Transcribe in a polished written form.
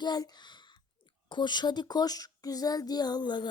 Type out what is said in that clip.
Gel. Koş hadi koş güzel diyarlara.